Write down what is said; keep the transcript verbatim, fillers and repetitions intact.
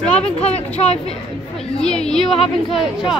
You're having Coic chai for, for you. You are having Coic chai.